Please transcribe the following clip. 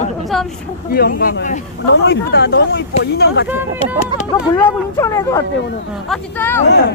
감사합니다. 이 영광을. 너무 이쁘다. 너무 이뻐. 인형 같아. 이거 보려고 인천에서 왔대 오늘. 아, 진짜요?